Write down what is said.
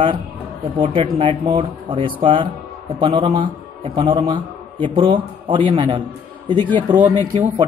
ये portrait night mode और ये स्क्वायर, ये पनोरमा, ये पनोरमा, ये प्रो और ये मैनुअल। ये देखिए प्रो में क्यों?